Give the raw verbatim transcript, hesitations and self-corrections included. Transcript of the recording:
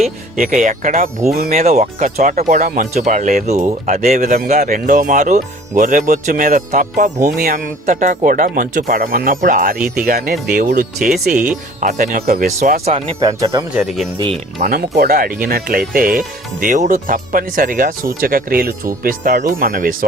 ఇక ఎక్కడా భూమి మీద ఒక్క చోట కూడా మంచు పడలేదు. అదేవిధంగా రెండో మారు గొర్రెబొచ్చు మీద తప్ప భూమి అంతటా కూడా మంచు పడమన్నప్పుడు ఆ రీతిగానే దేవుడు చేసి అతని యొక్క విశ్వాసాన్ని పెంచటం జరిగింది. మనము కూడా అడిగినట్లయితే దేవుడు తప్పనిసరిగా సూచక క్రియలు చూపిస్తాడు. మన విశ్వాసం.